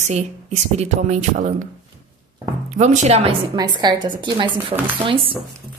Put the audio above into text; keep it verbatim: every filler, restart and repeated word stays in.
Espiritualmente falando. Vamos tirar mais, mais cartas aqui, mais informações.